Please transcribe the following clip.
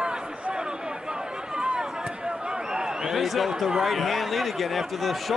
There you go with the right hand lead again after the shoulder.